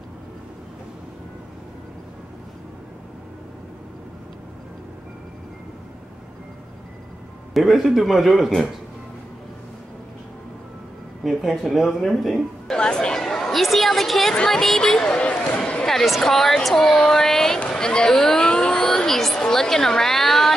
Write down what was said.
Maybe I should do my drawers next. Me paint your nails and everything. Last name. You see all the kids, my baby? Got his car toy. And then, ooh, he's looking around.